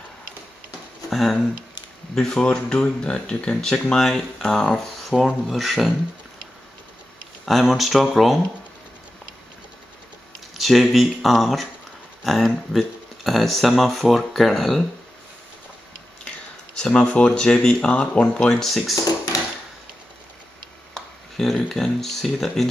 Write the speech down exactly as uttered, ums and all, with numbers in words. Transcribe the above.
And before doing that, you can check my uh, phone version. I'm on stock ROM J V R and with a Semaphore kernel, Semaphore J V R one point six. Here you can see the